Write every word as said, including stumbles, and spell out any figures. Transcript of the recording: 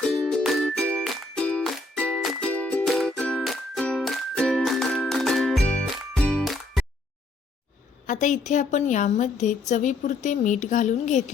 आता इथे आपण यामध्ये चवीपुरते मीठ घालून घेतले.